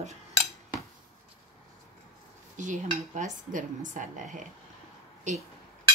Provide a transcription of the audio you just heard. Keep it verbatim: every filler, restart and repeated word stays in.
ये हमारे पास गरम मसाला है एक।